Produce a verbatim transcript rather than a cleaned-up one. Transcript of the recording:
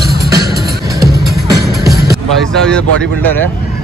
भाई साहब ये बॉडी बिल्डर है।